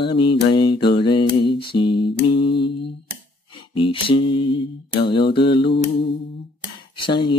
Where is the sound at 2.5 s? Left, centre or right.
Left.